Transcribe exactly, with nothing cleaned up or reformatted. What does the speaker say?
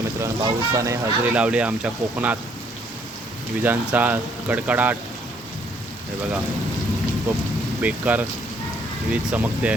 मित्रांनो, पावसाने हजेरी लावली आमच्या कोकणात. विजांचा कडकडाट. हे बघा, खूप बेकार वीज चमकते.